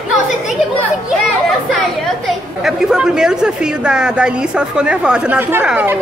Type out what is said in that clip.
Não, você tem que conseguir não passar. Eu tenho. É porque foi o primeiro desafio da Alice, ela ficou nervosa, natural.